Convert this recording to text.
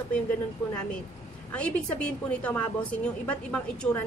Po yung ganun po namin. Ang ibig sabihin po nito, mga bossing, yung iba't ibang itsura.